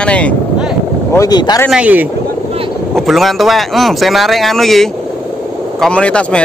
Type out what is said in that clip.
Nih. Oh iki tarik nek iki. Oh, belungan tuwek. Sing narik anu iki. Komunitas.